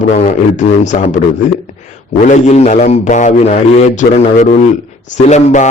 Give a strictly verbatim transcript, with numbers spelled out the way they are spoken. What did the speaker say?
சாப்பிடுவாங்க, எடுத்து வந்து சாப்பிடுறது. உலகில் நலம்பாவி நாகேஸ்வரன் நகருள் சிலம்பா.